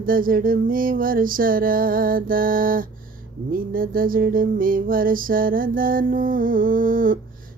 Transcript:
د زړه مې ورسره ده، مینه د زړه مې ورسره ده نو.